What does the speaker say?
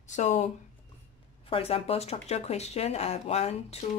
So for example, structure question, I have 1, 2,